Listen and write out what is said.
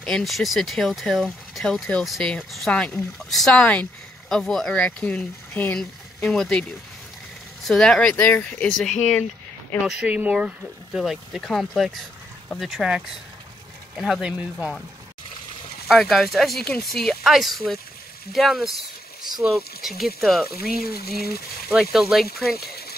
And it's just a telltale sign of what a raccoon hand and what they do. So that right there is a hand, and I'll show you more the complex of the tracks and how they move on. Alright guys, as you can see, I slipped down the slope to get the rear view, like the leg print.